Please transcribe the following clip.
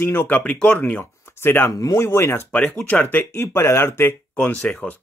Signo Capricornio. Serán muy buenas para escucharte y para darte consejos.